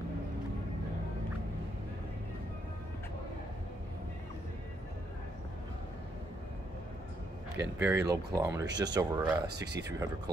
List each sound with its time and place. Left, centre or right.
7.8 s speech: centre